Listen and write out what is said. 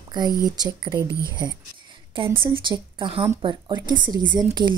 आपका ये cheque ready है। कैंसिल चेक कहाँ पर और किस रीज़न के